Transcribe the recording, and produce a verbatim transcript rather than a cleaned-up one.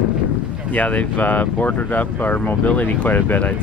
Yeah, they've uh, boarded up our mobility quite a bit, I'd